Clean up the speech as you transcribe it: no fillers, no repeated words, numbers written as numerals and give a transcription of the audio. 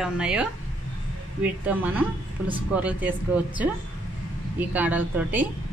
ఉన్నాయో. వీటితో మనం పులుసు కూరలు చేసుకోవచ్చు ఈ కాడలతోటి.